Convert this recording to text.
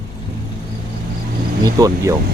มีต้นเดียว